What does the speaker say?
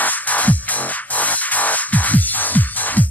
(no speech)